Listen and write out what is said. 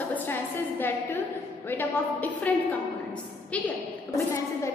Substances that made up of different components, ठीक है, substances that